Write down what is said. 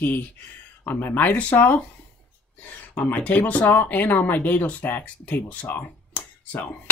On my miter saw, on my table saw, and on my Dado Stacks table saw. So.